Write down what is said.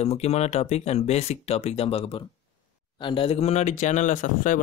முக்கியமான topic and basic topic தான் பார்க்க போகிறோம். அண்ட் அதுக்கு முன்னாடி சேனலை சப்ஸ்கிரைப்.